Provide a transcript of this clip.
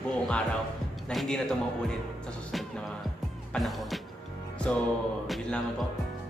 Buong araw na hindi na ito mauulit sa susunod na panahon. So, yun lamang po.